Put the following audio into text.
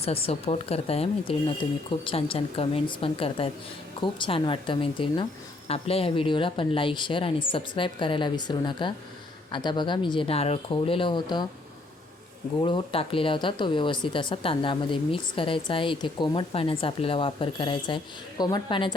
Support करताय मैत्रिणींनो तुम्ही, खूप छान छान कमेंट्स पण करतायत, खूप छान वाटतं मैत्रिणींनो. आपल्या ह्या व्हिडिओला पण लाईक, शेअर आणि सबस्क्राईब करायला विसरू नका. आता बघा, मी जे नारळ खोवलेलं होतं, गूळ होत टाकलेला होता, तो व्यवस्थित असा तांदळामध्ये मिक्स करायचा आहे. इथे कोमट पाण्याचा आपल्याला वापर करायचा आहे. कोमट पाण्याचा.